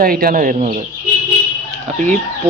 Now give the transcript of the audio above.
ആയിട്ടാണ് വരുന്നത്. അപ്പോൾ ഈ